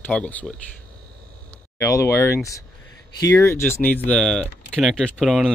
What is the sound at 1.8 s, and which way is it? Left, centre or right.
Speech, centre.